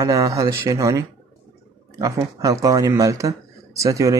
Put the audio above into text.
على هذا الشيء الهوني، عفوا، هاي القوانين مالته.